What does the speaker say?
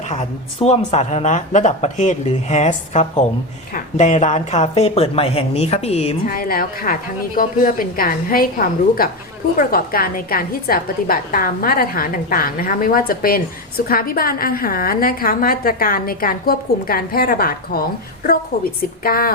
ฐานส้วมสาธารณะระดับประเทศหรือ HAS ครับผม ค่ะ ในร้านคาเฟ่เปิดใหม่แห่งนี้ครับพี่อิม ใช่แล้วค่ะ ทั้งนี้ก็เพื่อเป็นการให้ความรู้กับผู้ประกอบการในการที่จะปฏิบัติตามมาตรฐานต่างๆนะคะ ไม่ว่าจะเป็นสุขาภิบาลอาหารนะคะ มาตรการในการควบคุมการแพร่ระบาดของโรคโควิด -19